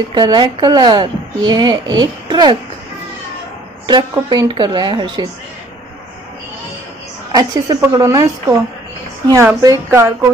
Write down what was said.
कर रहा है कलर। ये है एक ट्रक, ट्रक को पेंट कर रहा है हर्षित। अच्छे से पकड़ो ना इसको। यहाँ पे कार को।